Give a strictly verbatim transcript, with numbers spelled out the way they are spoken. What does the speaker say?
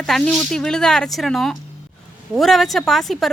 தண்ணி ஊற்றி விழுதாக அரைச்சிடணும். ஊற வச்ச பாசிப்பருப்பு.